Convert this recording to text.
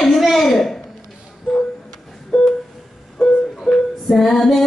夢エール。サメ。